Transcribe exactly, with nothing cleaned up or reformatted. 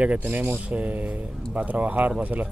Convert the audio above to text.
Que tenemos eh, va a trabajar, va a hacer las